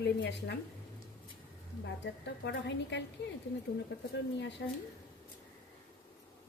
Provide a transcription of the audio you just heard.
তুলে নিয়ে আসলাম। বাজারটাও করা হয়নি কালকে, এই জন্য ধনে পাতাটাও নিয়ে আসা হয়নি।